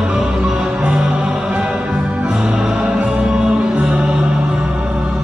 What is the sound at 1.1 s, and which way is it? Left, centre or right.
Music, right.